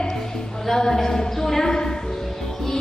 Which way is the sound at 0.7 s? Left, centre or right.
Centre.